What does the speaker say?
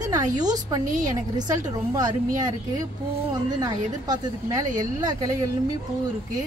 நான் யூஸ் பண்ணி எனக்கு ரிசல்ட் ரொம்ப அருமையாக இருக்குது. பூவும் வந்து நான் எதிர்பார்த்ததுக்கு மேலே எல்லா கிளைகளிலுமே பூ இருக்குது.